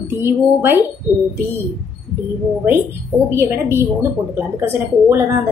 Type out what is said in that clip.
DO by OB. DO by ஓபியை விட பிஓன்னு போட்டுக்கலாம். Because எனக்கு ஓவில் தான் அந்த.